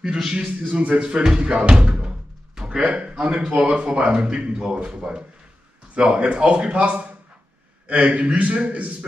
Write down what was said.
Wie du schießt, ist uns jetzt völlig egal heute noch. Okay? An dem Torwart vorbei, an dem dicken Torwart vorbei. So, jetzt aufgepasst. Gemüse ist es.